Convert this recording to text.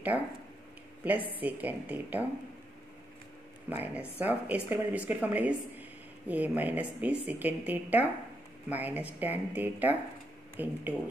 Plus secant theta minus of a square minus b square formula is a minus b secant theta minus tan theta into.